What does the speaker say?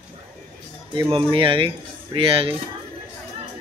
ये मम्मी आ गई, प्रिया आ गई।